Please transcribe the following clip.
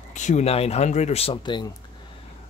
Q900 or something.